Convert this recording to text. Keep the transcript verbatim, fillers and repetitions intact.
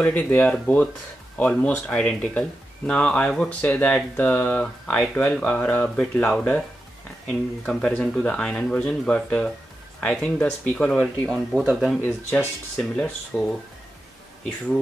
Quality, they are both almost identical. Now I would say that the i twelve are a bit louder in comparison to the i nine version, but uh, I think the speaker quality on both of them is just similar. So if you